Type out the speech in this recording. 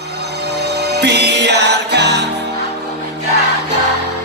Biarkan.